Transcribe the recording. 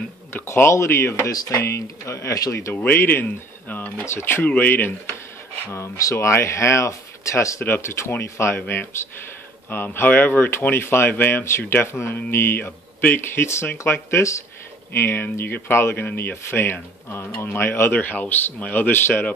The quality of this thing, actually the rating, it's a true rating. So I have tested up to 25 amps. However, 25 amps, you definitely need a big heatsink like this, and you're probably going to need a fan. On my other house, my other setup,